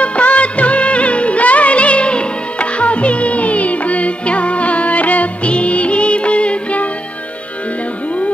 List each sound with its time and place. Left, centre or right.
0.0 s music of bollywood: left